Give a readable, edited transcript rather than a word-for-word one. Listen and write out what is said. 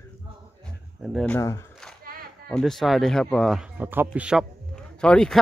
And then on this side they have a coffee shop. สวัสดีคร